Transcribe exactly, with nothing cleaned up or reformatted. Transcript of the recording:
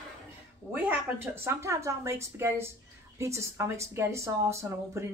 We happen to, sometimes I'll make spaghetti, pizza, I'll make spaghetti sauce and I won't put any